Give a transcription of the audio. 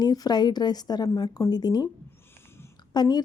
Fried rice ಥರ ಮಾಡ್ಕೊಂಡಿದ್ದೀನಿ. ಪನ್ನೀರ್.